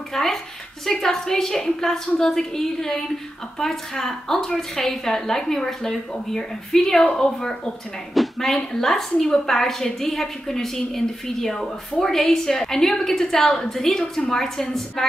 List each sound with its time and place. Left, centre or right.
0.1 s a woman's voice: centre